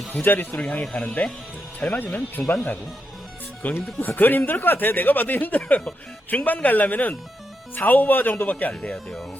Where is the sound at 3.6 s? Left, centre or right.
Left.